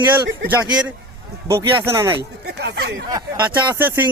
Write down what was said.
Single Zakir বকি আছে না নাই? আচ্ছা আছে।